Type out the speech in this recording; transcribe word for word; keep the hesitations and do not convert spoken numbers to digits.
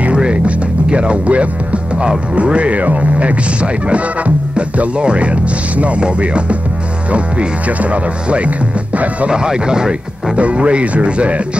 Rigs. Get a whiff of real excitement. The DeLorean Snowmobile. Don't be just another flake. Head for the high country, the razor's edge.